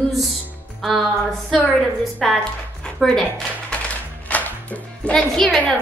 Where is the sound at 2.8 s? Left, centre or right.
Centre.